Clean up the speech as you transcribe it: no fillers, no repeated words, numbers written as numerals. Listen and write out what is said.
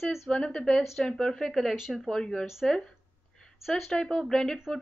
This is one of the best and perfect collection for yourself. Such type of branded foot.